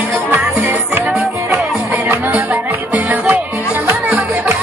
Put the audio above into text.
Tomaste, sé lo que querés, pero no da para que te enojes. Llámame más temprano.